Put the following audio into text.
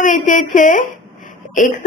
વેચે છે? 100.